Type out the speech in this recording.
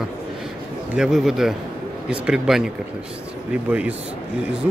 Для вывода из предбанника, то есть либо из